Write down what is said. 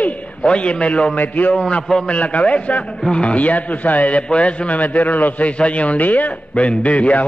Oye, me lo metió una forma en la cabeza. Ajá. Y ya tú sabes, después de eso me metieron los 6 años un día. Bendito. Y a